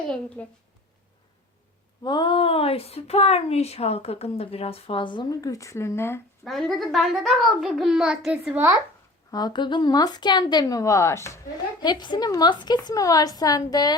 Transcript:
Renkli. Vay, süpermiş. Hulk Hogan da biraz fazla mı güçlü ne? Bende de Hulk Hogan maskesi var. Hulk Hogan masken de mi var? Evet. Hepsinin maskesi mi var sende?